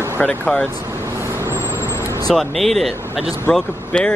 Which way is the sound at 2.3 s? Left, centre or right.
Centre.